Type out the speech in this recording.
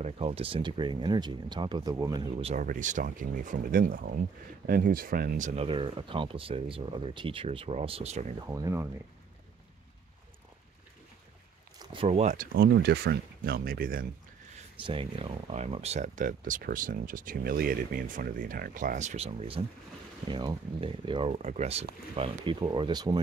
I call disintegrating energy on top of the woman who was already stalking me from within the home and whose friends and other accomplices or other teachers were also starting to hone in on me. For what? Oh, no different, no, maybe than saying, I'm upset that this person just humiliated me in front of the entire class for some reason. They are aggressive, violent people, or this woman